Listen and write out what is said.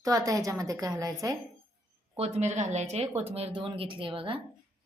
तो आता ह्याच्यामध्ये घालायचा आहे. कोथिंबीर घालायची आहे. कोथिंबीर धुवून घेतली आहे बघा.